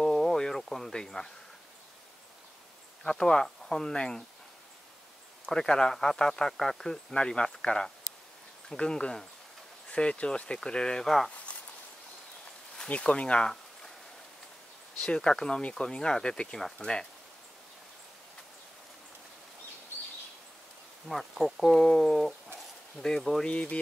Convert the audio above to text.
を喜んでいます。あとは本年これから暖かくなりますから、ぐんぐん成長してくれれば収穫の見込みが出てきますね。ここでボリビ